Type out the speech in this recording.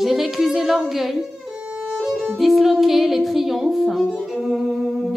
J'ai récusé l'orgueil, disloqué les triomphes.